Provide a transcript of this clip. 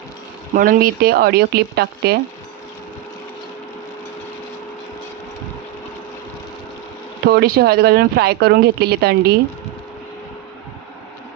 म्हणून मी इथे audio clip टाकते. थोडीशी हळद घालून फ्राय करून घेतलेली अंडी.